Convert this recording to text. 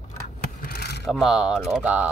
咁啊，攞架。